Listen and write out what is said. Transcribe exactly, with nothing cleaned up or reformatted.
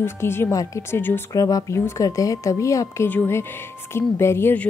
Use कीजिए market से जो स्क्रब आप यूज़ करते हैं, तभी आपके जो है स्किन बैरियर जो।